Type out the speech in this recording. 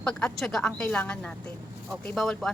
At tiyaga ang kailangan natin. Okay, bawal po ang